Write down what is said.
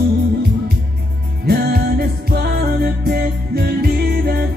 Un espoir de paix, de liberté.